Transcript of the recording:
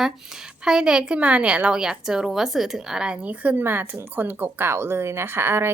ไพ่ Death ขึ้นมาเนี่ยเราอยากจะรู้ว่าสื่อถึงอะไรนี่ขึ้นมาถึงคนเก่าๆเลยนะคะอะไร